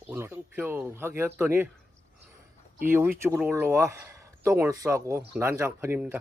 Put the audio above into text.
오늘 평평하게 했더니 이 위쪽으로 올라와 똥을 싸고 난장판입니다.